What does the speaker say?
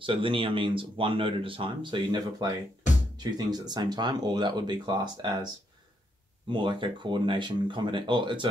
So linear means one note at a time, so you never play two things at the same time, or that would be classed as more like a coordination combination. Oh, it's